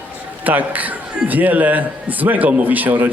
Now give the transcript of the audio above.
Tak wiele złego mówi się o rodzinie.